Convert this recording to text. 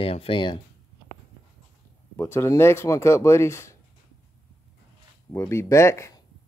Damn fan. But to the next one, Cut Buddies. We'll be back.